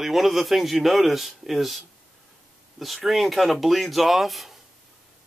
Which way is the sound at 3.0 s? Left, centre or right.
Centre.